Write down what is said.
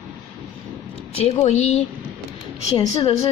结果一显示的是。